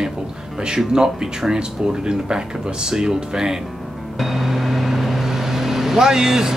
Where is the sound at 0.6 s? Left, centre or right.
Centre.